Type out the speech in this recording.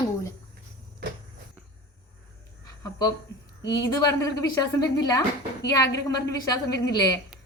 പോവില്ല. അപ്പം ഇത് പറഞ്ഞവർക്ക് വിശ്വാസം വരുന്നില്ല, ഈ ആഗ്രഹം പറഞ്ഞ് വിശ്വാസം വരുന്നില്ലേ?